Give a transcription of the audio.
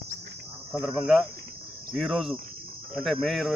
సందర్భంగా ఈరోజు అంటే మే 20.